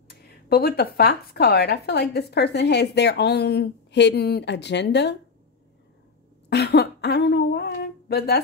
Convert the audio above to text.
But with the Fox card, I feel like this person has their own hidden agenda. I don't know why, but that's